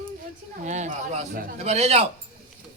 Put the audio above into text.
হ্যাঁ। বাস, বাস। এবার এ যাও।